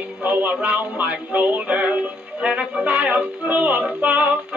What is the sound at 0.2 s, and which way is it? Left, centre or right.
Music, right.